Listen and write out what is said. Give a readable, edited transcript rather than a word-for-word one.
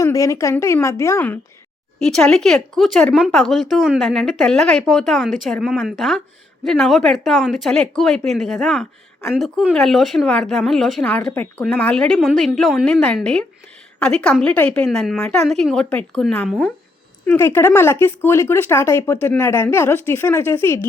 దేనికంటే ఈ మధ్య ఈ చలికి ఎక్కువ చర్మం పగులుతూ ఉందండి. అంటే తెల్లగా అయిపోతూ ఉంది చర్మం అంతా. అంటే నవ్వు పెడతా ఉంది. చలి ఎక్కువ అయిపోయింది కదా! అందుకు ఇంకా లోషన్ వాడదామని లోషన్ ఆర్డర్ పెట్టుకున్నాం. ఆల్రెడీ ముందు ఇంట్లో ఉండిందండి. అది కంప్లీట్ అయిపోయిందనమాట. అందుకే ఇంకోటి పెట్టుకున్నాము. ఇంకా ఇక్కడ మా లక్కీ స్కూల్కి కూడా స్టార్ట్ అయిపోతున్నాడండి. ఆ రోజు టిఫిన్ వచ్చేసి ఇడ్లీ.